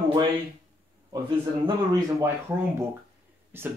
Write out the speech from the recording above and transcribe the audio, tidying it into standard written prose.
Way, or there's another reason why Chromebook is a